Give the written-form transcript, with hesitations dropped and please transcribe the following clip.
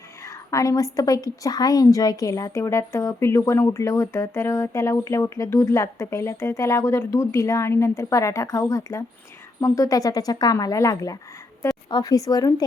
आणि मस्तपैकी चहा एन्जॉय केला. तेवढ्यात पिल्लू पण उठलं होतं, तर त्याला उठल्या उठल्या दूध लागतं प्यायला, तर त्याला अगोदर दूध दिलं आणि नंतर पराठा खाऊ घातला. मग तो त्याच्या त्याच्या कामाला लागला. तर ऑफिसवरून ते.